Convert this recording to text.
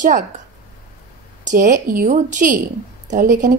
জাগ, JUG। তাহলে এখানে।